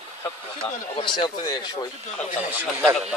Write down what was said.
أبو حسين اعطيني شوي.